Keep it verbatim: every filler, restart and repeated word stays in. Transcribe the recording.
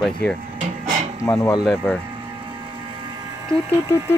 Right here, manual lever.